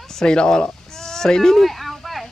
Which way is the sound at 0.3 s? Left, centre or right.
Left.